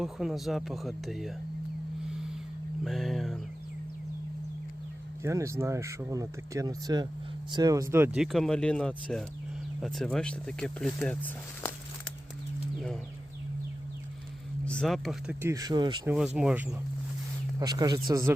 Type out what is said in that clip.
Ох, воно запах віддає. Man. Я не знаю, що воно таке. Ну це ось до дика малина, це. А це, бачите, таке плететься. Ну. Запах такий, що аж невозможно. Аж кажется, за.